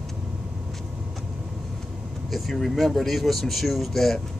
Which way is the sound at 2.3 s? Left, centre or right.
Centre.